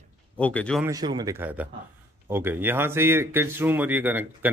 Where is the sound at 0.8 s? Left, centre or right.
Centre.